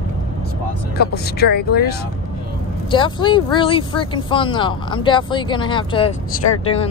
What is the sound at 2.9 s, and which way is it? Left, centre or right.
Speech, centre.